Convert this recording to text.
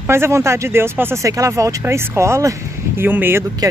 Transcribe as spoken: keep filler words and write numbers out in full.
Mas a vontade de Deus possa ser que ela volte para a escola e o medo que a